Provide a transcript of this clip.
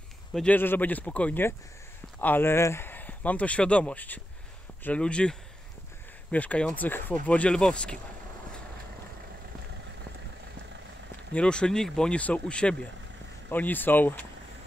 Mam nadzieję, że będzie spokojnie, ale mam to świadomość, że ludzi mieszkających w obwodzie lwowskim nie ruszy nikt, bo oni są u siebie. Oni są.